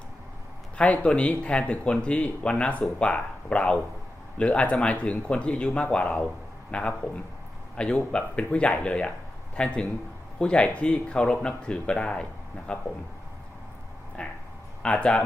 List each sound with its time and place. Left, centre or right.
0.8 s speech: centre
14.2 s speech: centre